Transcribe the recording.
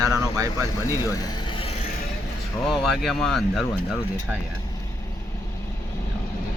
Bypass બની રહ્યો છે. 6 વાગ્યામાં અંધારું અંધારું દેખાય યાર.